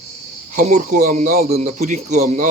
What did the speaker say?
Hamur kıvamını aldığında, puding kıvamını